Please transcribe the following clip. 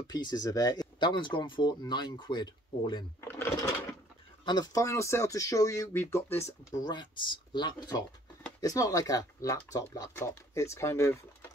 The pieces are there. That one's gone for £9 all in. And the final sale to show you, we've got this Bratz laptop. It's not like a laptop laptop. It's kind of